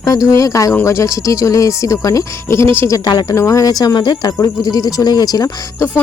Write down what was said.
পা ধুয়ে গায়ে গঙ্গা জল ছিটিয়ে চলে এসেছি দোকানে। এখানে এসে যে ডালাটা নেওয়া হয়ে গেছে আমাদের, তারপরে পুজো দিতে চলে গেছিলাম। তো।